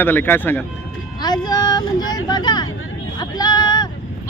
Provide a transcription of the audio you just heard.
आले, काय सांगा? आज म्हणजे बघा, आपला.